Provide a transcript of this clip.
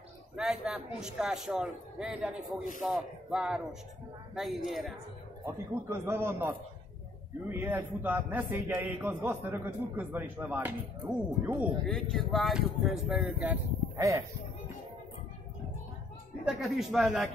40 puskással védeni fogjuk a várost. Megígérem. Akik útközben vannak, küldjél egy futárt, ne szégyeljék, az gaszterököt útközben is levágni. Jó, jó. Ütjük, vágjuk közbe őket. Helyes. Titeket ismerlek.